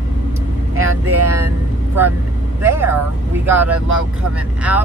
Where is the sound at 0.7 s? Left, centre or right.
Right.